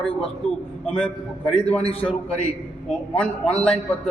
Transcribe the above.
વસ્તુ અમે ખરીદવાની શરૂ કરી ઓનલાઈન પદ્ધતિ.